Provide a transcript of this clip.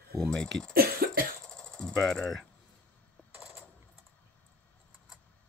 We'll make it better.